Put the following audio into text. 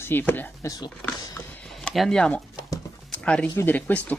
Possibile, e su. E andiamo a richiudere questo.